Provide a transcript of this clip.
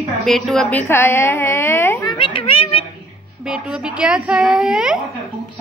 बेटू अभी खाया है। बेटू अभी क्या खाया है?